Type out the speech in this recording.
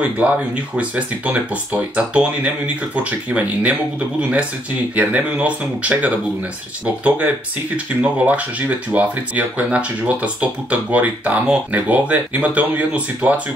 Glavi, u njihovoj svesti to ne postoji. Zato oni nemaju nikakvo očekivanje i ne mogu da budu nesrećni jer nemaju na osnovu čega da budu nesrećni. Zbog toga je psihički mnogo lakše živeti u Africi, iako je način života 100 puta gori tamo nego ovde. Imate onu jednu situaciju.